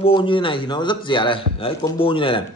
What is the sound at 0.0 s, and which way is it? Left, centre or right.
A man's voice, centre.